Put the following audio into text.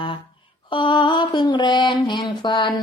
ขอพึ่งแรงแห่งฝัน